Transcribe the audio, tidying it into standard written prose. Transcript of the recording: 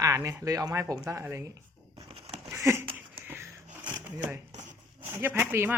อ่านเนี่ยเลยเอามาให้ผมซะอะไรอย่างงี้ นี่อะไร ไอ้เหี้ยแพ็คดีมาก